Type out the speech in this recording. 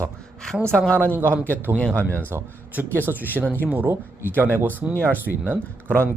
항상 하나님과 함께 동행하면서 주께서 주시는 힘으로 이겨내고 승리할 수 있는 그런